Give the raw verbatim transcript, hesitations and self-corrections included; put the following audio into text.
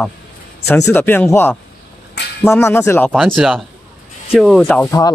城市的变化，慢慢那些老房子啊就倒塌了。